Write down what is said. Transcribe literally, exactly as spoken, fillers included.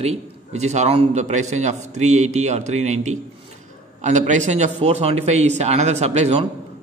Which is around the price range of three eighty or three ninety, and the price range of four seventy-five is another supply zone.